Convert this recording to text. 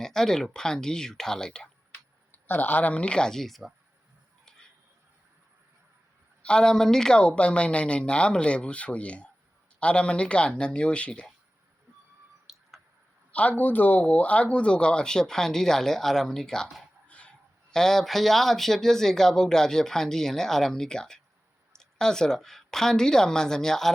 အဲ့ဒါလိုဖန်တီးယူထားလိုက်တာ။အဲ့ဒါအာရမဏိကကြီးဆိုတာ။အာရမဏိကကိုပိုင်ပိုင်နိုင်နိုင်နားမလည်ဘူးဆိုရင်အာရမဏိကနှစ်မျိုးရှိတယ်အကုသိုလ်ကိုအကုသိုလ်ကောင်အဖြစ်ဖန်တီးတာလဲအာရမဏိကပဲ။အဲဖယားအဖြစ်ပစ္စေကဗုဒ္ဓအဖြစ်ဖန်တီးရင်လည်းအာရမဏိကပဲ။အဲ့ဆိုတော့ဖန်တီးတာမှန်သမျှအာ